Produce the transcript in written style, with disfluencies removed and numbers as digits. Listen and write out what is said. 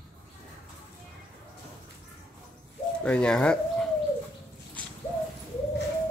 Đây nhà hết.